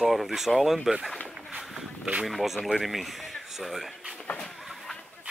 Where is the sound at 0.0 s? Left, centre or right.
Centre.